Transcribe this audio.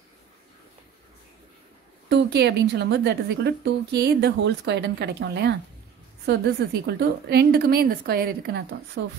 2k அப்படின்னு சொல்லும்போது that is equal to 2k the whole ஸ்கொயர்டுன்னு கிடைக்கும் இல்லையா? So this is equal to ரெண்டுக்குமே இந்த ஸ்கொயர் இருக்குன்னு அர்த்தம். ஸோ